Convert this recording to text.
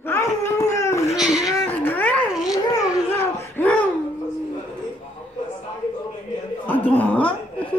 Ada.